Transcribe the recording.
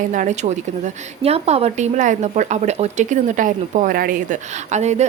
എന്നാണ് ചോദിക്കുന്നത്. ഞാൻ പവർ ടീമിലായിരുന്നപ്പോൾ അവിടെ ഒറ്റയ്ക്ക് നിന്നിട്ടായിരുന്നു പോരാടിയത്. അതായത്